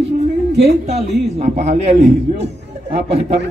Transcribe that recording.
Quem tá liso? Rapaz, ali é liso, viu? Rapaz, tá.